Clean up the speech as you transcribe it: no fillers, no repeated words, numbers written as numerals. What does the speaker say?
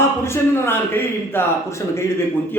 ಪುರುಷನನ್ನು ನಾನು ಇಂಥ ಪುರುಷನ ಕೈ ಹಿಡಬೇಕು ಅಂತ.